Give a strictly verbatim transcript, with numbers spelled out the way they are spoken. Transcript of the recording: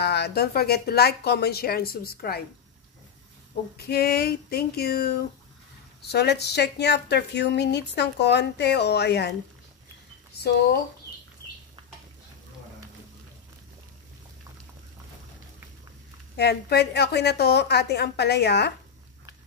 Uh, don't forget to like, comment, share, and subscribe. Okay, thank you. So, let's check niya after few minutes ng konti. O, ayan. So, ayan, pwede, okay na to ating ampalaya.